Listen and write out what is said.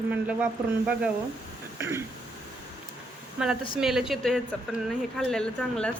म्हणलं वापरून बघावं. मला तर स्मेलच येतो ह्याचा, पण हे खाल्लेलं चांगलं.